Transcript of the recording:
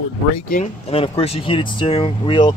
Braking, and then of course your heated steering wheel.